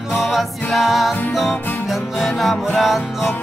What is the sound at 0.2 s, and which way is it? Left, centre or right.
Music, centre.